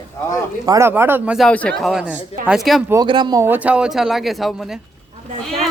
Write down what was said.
પાડો પાડો, મજા આવશે ખાવાને. આજ કેમ પ્રોગ્રામમાં ઓછા ઓછા લાગે સાવ મને?